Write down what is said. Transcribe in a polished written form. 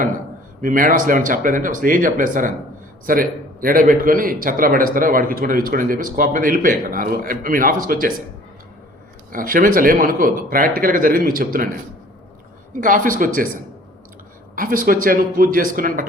అన్న. మీ మేడం అసలు ఏమైనా చెప్పలేదంటే అసలు ఏం చెప్పలేదు సార్ అని. సరే ఏడా పెట్టుకొని చెత్తలో పడేస్తారా, వాడికి ఇచ్చుకుంటారు ఇచ్చుకోండి అని చెప్పేసి కోపం మీద వెళ్ళిపోయాను. ఇక్కడ I mean ఆఫీస్కి వచ్చేసాను. క్షమించాలి, ఏమనుకోవద్దు, ప్రాక్టికల్గా జరిగింది మీకు చెప్తున్నాను నేను. ఇంకా ఆఫీస్కి వచ్చేసాను. ఆఫీస్కి వచ్చాను, పూజ చేసుకున్నాను. బట్